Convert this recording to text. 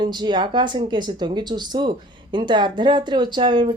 నుంచి ఆకాశం కేసి తొంగి చూస్తూ, ఇంత అర్ధరాత్రి వచ్చావేమిటి?